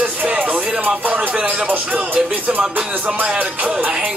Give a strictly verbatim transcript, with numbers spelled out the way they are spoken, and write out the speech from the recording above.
That's fact. Don't hit in my phone if it ain't about school. That bitch in my business, I might have to cut. I hang.